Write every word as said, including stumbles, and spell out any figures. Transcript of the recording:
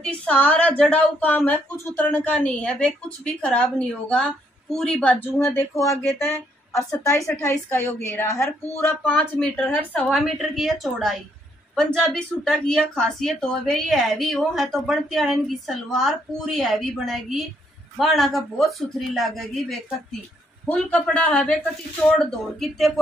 सारा जड़ाऊ काम है, कुछ उतरन का नहीं है बे, कुछ भी खराब नहीं होगा। पूरी बाजू है देखो आगे तक, और सत्ताईस अट्ठाईस का यो घेरा है, पूरा पांच मीटर है, सवा मीटर की है चौड़ाई। पंजाबी सूटा की यह खासियत हो वे, ये हैवी हो है तो बनती है इनकी सलवार पूरी हैवी बनेगी, बाणा का बहुत सुथरी लगेगी वे। कत्ती फुल कपड़ा है वे, कत्ती चोड़ दौड़ कितने।